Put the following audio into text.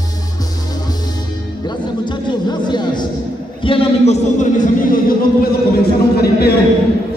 Gracias, muchachos, gracias. Fiel a mi costumbre, mis amigos, yo no puedo comenzar un jaripeo.